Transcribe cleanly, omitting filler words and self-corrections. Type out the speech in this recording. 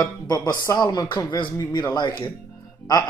But Solomon convinced me to like it.